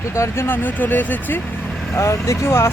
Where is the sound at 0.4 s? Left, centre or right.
Left.